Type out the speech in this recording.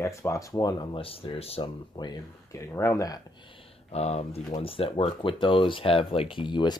Xbox One unless there's some way of getting around that. The ones that work with those have like a USB.